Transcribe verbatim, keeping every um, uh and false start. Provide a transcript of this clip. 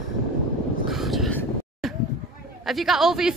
Gorgeous. Have you got over your